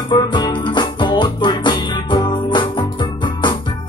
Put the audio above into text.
Fermin, Totoy Bibo.